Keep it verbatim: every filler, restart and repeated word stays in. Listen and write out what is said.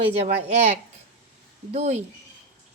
হয়ে যাবা। এক, দুই।